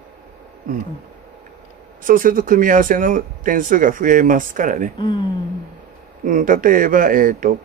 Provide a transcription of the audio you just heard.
うん。そうすると組み合わせの点数が増えますからね。うん、例えば、